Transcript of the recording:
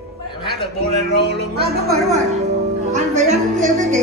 Em hát được bolero luôn. À, đúng rồi, đúng rồi. Anh phải đánh theo cái kiểu.